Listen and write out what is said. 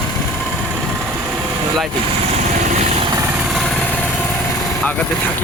Lighting আগাতে থাকি।